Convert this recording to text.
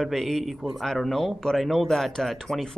By 8 equals, I don't know, but I know that 24.